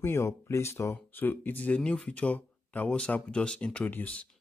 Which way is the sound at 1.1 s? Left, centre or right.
Left.